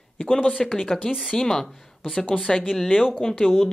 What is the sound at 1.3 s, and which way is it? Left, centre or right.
Speech, centre.